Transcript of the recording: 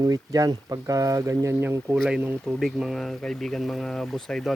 Dyan pagka ganyan yung kulay ng tubig, mga kaibigan, mga boss idol.